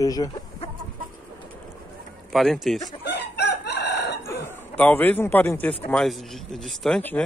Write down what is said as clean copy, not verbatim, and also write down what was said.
Seja parentesco. Talvez um parentesco mais distante, né?